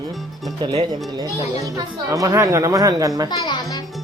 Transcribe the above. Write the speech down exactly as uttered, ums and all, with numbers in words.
มันจะเละยังมันจะเละ เอามาหั่นก่อนเอามาหั่นกันมา ป้าหลามา